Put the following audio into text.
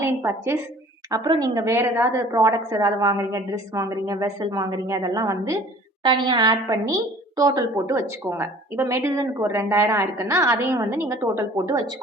Online purchase, அப்புறம் நீங்கள் வேறு ஏதாவது ப்ராடக்ட்ஸ் ஏதாவது வாங்குறீங்க, ட்ரெஸ் வாங்குறீங்க, வெசல் வாங்குறீங்க, அதெல்லாம் வந்து தனியாக ஆட் பண்ணி டோட்டல் போட்டு வச்சுக்கோங்க. இப்போ மெடிசனுக்கு ஒரு 2000 ஆயிருக்குன்னா அதையும் வந்து நீங்கள் டோட்டல் போட்டு வச்சுக்கோங்க.